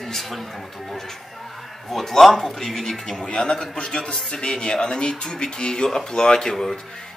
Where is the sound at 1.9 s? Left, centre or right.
Centre.